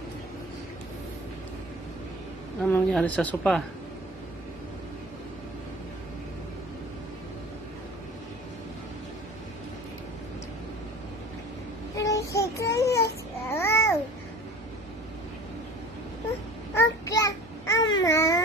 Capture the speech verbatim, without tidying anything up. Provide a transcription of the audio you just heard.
Ano nangyari sa sopa?